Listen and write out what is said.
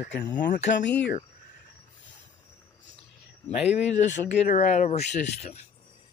And want to come here. Maybe this will get her out of her system.